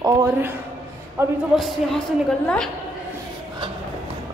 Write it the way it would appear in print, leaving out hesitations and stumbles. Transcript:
और अभी तो बस यहाँ से निकलना है।